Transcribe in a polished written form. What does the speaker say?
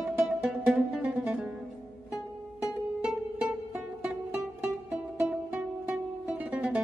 (no speech)